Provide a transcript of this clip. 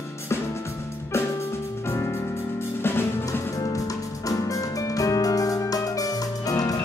(no speech)